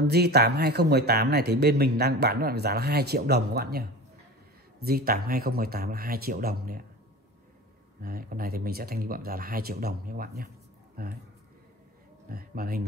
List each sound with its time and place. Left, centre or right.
0.0 s speech: right
4.8 s speech: right
8.0 s speech: right
12.3 s speech: right